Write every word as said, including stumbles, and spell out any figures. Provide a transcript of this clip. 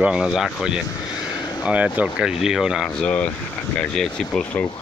Na záchodě. Ale je to každýho názor a každý si poslouchá.